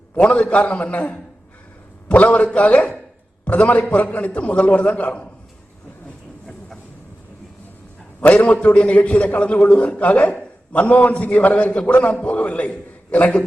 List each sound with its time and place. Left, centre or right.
0.2 s a man's voice: left
8.2 s a man's voice: left
8.6 s a man's voice: left